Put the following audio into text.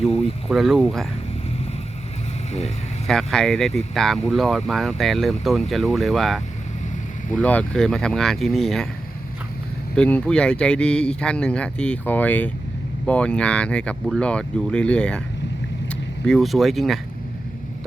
อยู่อีกคนละลูกฮะ นี่ถ้าใครได้ติดตามบุญรอดมาตั้งแต่เริ่มต้นจะรู้เลยว่า บุญรอดเคยมาทำงานที่นี่ฮะ เป็นผู้ใหญ่ใจดีอีกท่านหนึ่งฮะที่คอย ป้อนงานให้กับบุญรอดอยู่เรื่อยๆฮะ วิวสวยจริงนะ